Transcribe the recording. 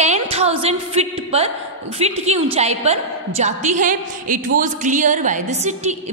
10,000 feet की ऊंचाई पर जाती है। It was clear by the city.